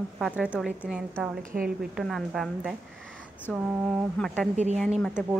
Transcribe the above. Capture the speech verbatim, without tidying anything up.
ಪಾತ್ರೆ ತೊಳಿತೀನಿ ಅಂತ ಅವಳಿಗೆ ಹೇಳಿಬಿಟ್ಟು ನಾನು ಬಂದೆ. ಸೊ ಮಟನ್ ಬಿರಿಯಾನಿ ಮತ್ತು.